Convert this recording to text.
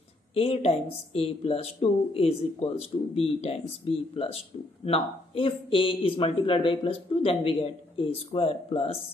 A times A plus 2 is equals to B times B plus 2. Now if A is multiplied by A plus 2, then we get A square plus